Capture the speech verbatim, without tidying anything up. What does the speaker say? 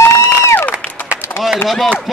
All right, how about